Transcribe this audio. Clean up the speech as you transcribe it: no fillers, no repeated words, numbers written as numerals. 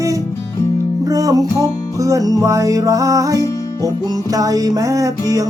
เริ่มคบเพื่อนวายร้ายอบอุ่นใจแม้เพียง